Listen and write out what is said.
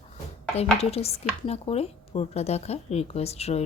তাই ভিডিওটা স্কিপ না করে পুরোটা দেখার রিকোয়েস্ট রইল।